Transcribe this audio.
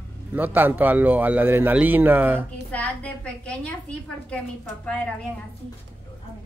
No tanto a la adrenalina. Quizás de pequeña sí, porque mi papá era bien así.